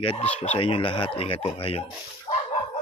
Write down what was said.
God bless po sa inyo lahat. Ingat po kayo.